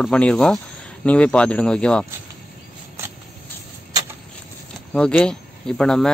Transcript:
பண்ணியிருக்கோம், நீங்கள் போய் பார்த்துடுங்க. ஓகேவா? ஓகே, இப்போ நம்ம